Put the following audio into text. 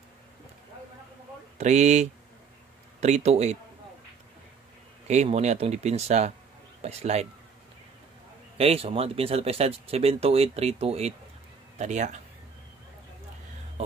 3 3 2 8. Okay, mo ni atong depensa pa slide. Okay, so mo depensa pa slide 7 2 8 3 2 8 tadiha.